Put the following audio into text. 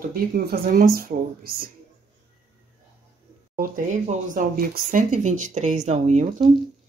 O bico, vou fazer umas flores. Voltei, vou usar o bico 123 da Wilton.